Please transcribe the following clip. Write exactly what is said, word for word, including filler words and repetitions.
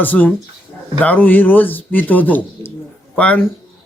असून दारू ही रोज पित होतो, पण.